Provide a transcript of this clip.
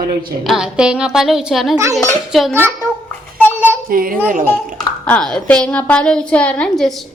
ആ, തേങ്ങാപ്പാൽ ഒഴിച്ച കാരണം ഇത് ജസ്റ്റ് ഒന്ന് നേരെ തിള. ആ, തേങ്ങാപ്പാൽ ഒഴിച്ച കാരണം ജസ്റ്റ്.